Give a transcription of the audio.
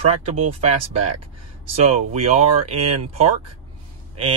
Retractable fastback. So we are in park.